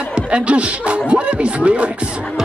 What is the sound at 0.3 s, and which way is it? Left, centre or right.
Speech, right.